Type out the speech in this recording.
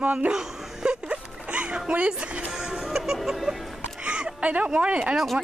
Mom, no. What is I don't want it. I don't want.